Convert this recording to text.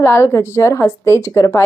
લાલ ગજ્જર હસ્તે જીગરભાઈ.